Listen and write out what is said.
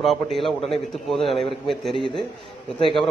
ப்ராப்பர்ட்டியெல்லாம் உடனே விற்று போகுதுன்னு அனைவருக்குமே தெரியுது. விற்றதுக்கப்புறம்.